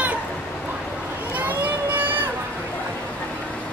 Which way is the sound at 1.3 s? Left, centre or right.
Right.